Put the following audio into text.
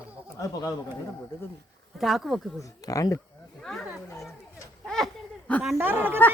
അത് പൊക്കാം, അത് പൊക്കാം. ചാക്ക് പൊക്കി കൊടു. ആണ്ട്.